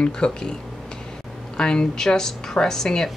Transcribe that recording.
Cookie. I'm just pressing it.